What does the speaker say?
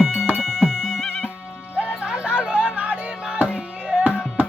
நாலோ நாடி மாறி.